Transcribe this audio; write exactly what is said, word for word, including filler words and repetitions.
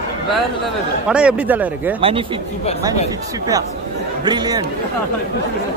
வேற லெவல். படம் எப்படி தல இருக்கு? Magnifique, super, magnifique, super, brilliant.